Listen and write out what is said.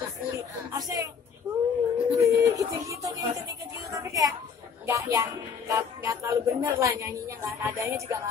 Fully. Harusnya yang gitu-gitu, kayak ikut-ikut gitu, tapi kayak nggak terlalu bener lah nyanyinya, nggak, nadanya juga nggak.